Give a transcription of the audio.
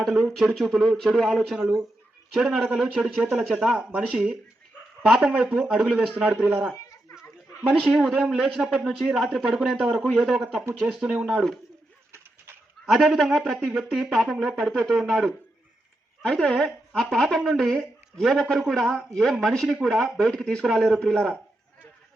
మాటలు, చెడు చూపులు, చెడు ఆలోచనలు, చెడు నడకలు, చెడు చేతుల చేత మనిషి పాపం వైపు అడుగులు వేస్తున్నాడు ప్రియులారా. మనిషి ఉదయం లేచినప్పటి నుంచి రాత్రి పడుకునేంత వరకు ఏదో ఒక తప్పు చేస్తూనే ఉన్నాడు. అదేవిధంగా ప్రతి వ్యక్తి పాపంలో పడిపోతూ ఉన్నాడు. అయితే ఆ పాపం నుండి ఏ ఒక్కరు కూడా, ఏ మనిషిని కూడా బయటికి తీసుకురాలేరు ప్రియులారా.